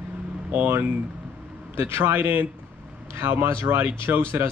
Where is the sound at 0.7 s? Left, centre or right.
Right.